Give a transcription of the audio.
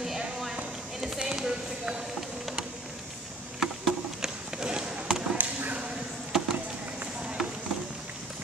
Everyone in the same group to go.